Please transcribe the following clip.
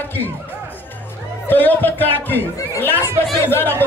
Toyota Khaki. Last person is out of the